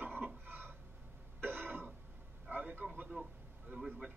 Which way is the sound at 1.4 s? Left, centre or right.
Right.